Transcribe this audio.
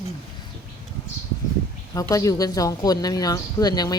เขาก็อยู่กันสองคนนะพี่น้องเพื่อนยังไม่